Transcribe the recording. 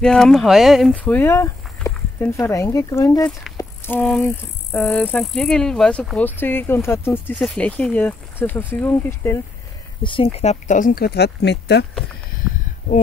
Wir haben heuer im Frühjahr den Verein gegründet und St. Virgil war so großzügig und hat uns diese Fläche hier zur Verfügung gestellt. Es sind knapp 1000 Quadratmeter.